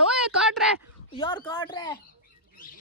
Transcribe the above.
ओए काट रहा है यार, काट रहा है।